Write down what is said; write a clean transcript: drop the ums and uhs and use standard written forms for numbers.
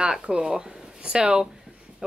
Not cool. So